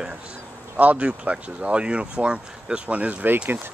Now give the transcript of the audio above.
All duplexes, all uniform. This one is vacant.